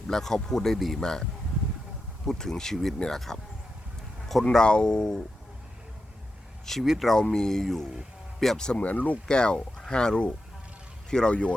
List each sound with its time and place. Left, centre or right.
0.1 s speech: centre
2.2 s speech: centre
4.4 s speech: centre
6.7 s speech: centre
8.8 s speech: left
9.2 s speech: centre